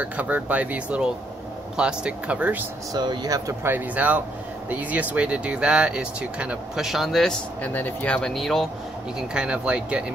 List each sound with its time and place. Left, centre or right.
0.0 s speech: right
2.9 s speech: right
3.6 s speech: right
6.8 s speech: centre
7.6 s speech: left
8.2 s speech: centre
9.3 s speech: centre